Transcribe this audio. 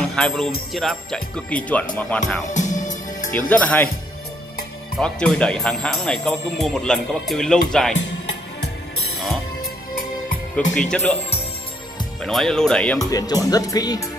Hai volume chiết áp chạy cực kỳ chuẩn và hoàn hảo, tiếng rất là hay. Các bác chơi đẩy hàng hãng này, các bác cứ mua một lần các bác chơi lâu dài. Đó, cực kỳ chất lượng. Phải nói là lô đẩy em tuyển chọn rất kỹ.